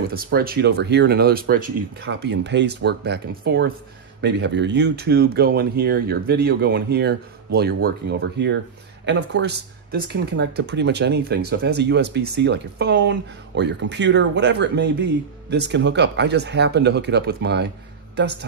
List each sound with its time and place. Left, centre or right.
0.1 s speech: right